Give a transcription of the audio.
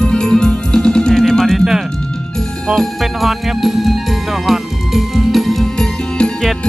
นี่มอนิเตอร์ 6เป็น horn ครับ no horn 7